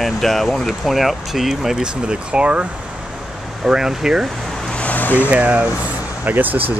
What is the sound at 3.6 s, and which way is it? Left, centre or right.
Speech, centre.